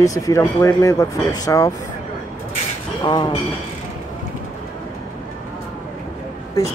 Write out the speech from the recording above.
If you don't believe me, look for yourself. These